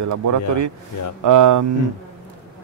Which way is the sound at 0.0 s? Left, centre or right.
Right.